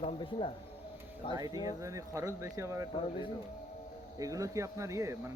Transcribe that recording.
দাম বেশি না? লাইটিং এর জন্য খরচ বেশি, আবার একটা খরচ বেশি। এগুলো কি আপনার ইয়ে মানে?